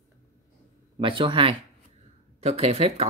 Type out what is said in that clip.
Bài số 2. Thực hiện phép cộng.